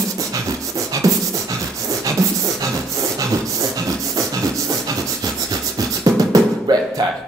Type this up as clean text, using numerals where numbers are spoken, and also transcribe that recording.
Reptile.